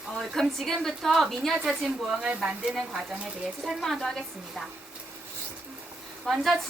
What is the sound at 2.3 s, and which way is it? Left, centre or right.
Speech, right.